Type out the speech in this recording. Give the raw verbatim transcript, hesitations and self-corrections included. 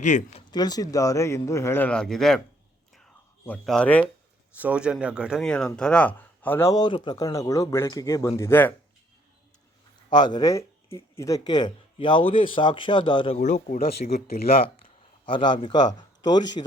ತಿಳಿಸಿದ್ದಾರೆ ಎಂದು ಹೇಳಲಾಗಿದೆ. ಒಟ್ಟಾರೆ ಸೌಜನ್ಯ ಘಟನೆಯ ನಂತರ ಹಲವಾರು ಪ್ರಕರಣಗಳು ಬೆಳಕಿಗೆ ಬಂದಿದೆ. ಆದರೆ ಇದಕ್ಕೆ ಯಾವುದೇ ಸಾಕ್ಷ್ಯಾಧಾರಗಳು ಕೂಡ ಸಿಗುತ್ತಿಲ್ಲ. ಅನಾಮಿಕ ತೋರಿಸಿದ.